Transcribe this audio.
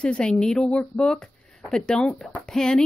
This is a needlework book, but don't panic.